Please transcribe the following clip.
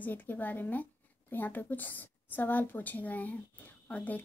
के बारे में। तो यहाँ पे कुछ सवाल पूछे गए हैं और देख।